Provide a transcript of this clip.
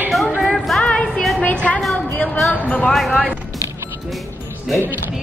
Over. Bye! See you at my channel, Gail Wells. Bye-bye, guys.